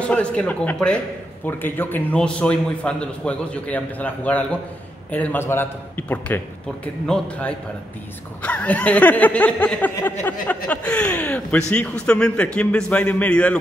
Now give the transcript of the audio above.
Es que lo compré porque yo, que no soy muy fan de los juegos, yo quería empezar a jugar algo, era el más barato. ¿Y por qué? Porque no trae para disco. Pues sí, justamente aquí en Best Buy de Mérida lo